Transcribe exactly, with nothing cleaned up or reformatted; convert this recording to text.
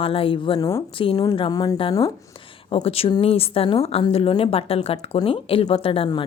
అలా ఇవ్వను. సీనుని రమ్మంటాను, ఒక చున్నీ ఇస్తాను, అందులోనే బట్టలు కట్టుకొని వెళ్ళిపోతాడు అనమాట.